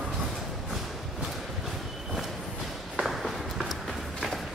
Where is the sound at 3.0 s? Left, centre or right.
Centre.